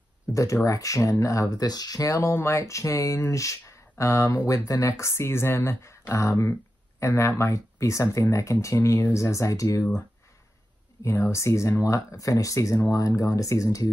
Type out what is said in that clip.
The direction of this channel might change with the next season, and that might be something that continues as I do, you know, season one, finish season one, go into season two,